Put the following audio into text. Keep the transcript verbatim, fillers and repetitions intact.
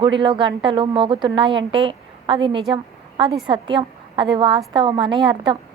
గుడిలో గంటలు మోగుతున్నాయంటే అది నిజం, అది సత్యం, అది వాస్తవం అనే అర్థం.